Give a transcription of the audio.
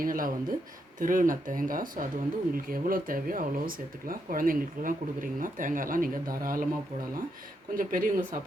ஃபைனலாக வந்து திருவின தேங்காய். ஸோ அது வந்து உங்களுக்கு எவ்வளோ தேவையோ அவ்வளோ சேர்த்துக்கலாம். குழந்தைங்களுக்குலாம் கொடுக்குறீங்கன்னா தேங்காய்லாம் நீங்கள் தாராளமாக போடலாம். கொஞ்சம் பெரியவங்க சாப்பிட்ற.